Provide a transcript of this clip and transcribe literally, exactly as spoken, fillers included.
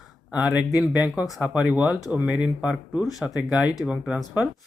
আর একদিন Bangkok safari world ও marine park tour, সাথে guide এবং ট্রান্সফার।